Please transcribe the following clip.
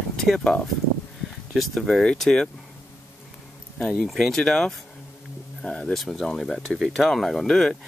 tip off. Just the very tip. You can pinch it off. This one's only about 2 feet tall. I'm not going to do it.